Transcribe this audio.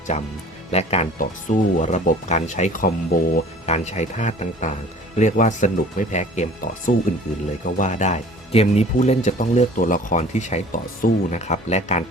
จำและการต่อสู้ระบบการใช้คอมโบ การใช้ท่าต่างๆ เรียกว่าสนุกไม่แพ้เกมต่อสู้อื่นๆ เลยก็ว่าได้ เกมนี้ผู้เล่นจะต้องเลือกตัวละครที่ใช้ต่อสู้นะครับ และการ